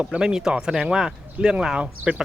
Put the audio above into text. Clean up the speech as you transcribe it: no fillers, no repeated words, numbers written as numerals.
บแล้วไม่มีต่อแสดงว่าเรื่องราวเป็น